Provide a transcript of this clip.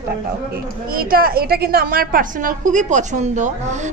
টাকা। ওকে, এটা কিন্তু আমার পার্সোনাল খুবই পছন্দ।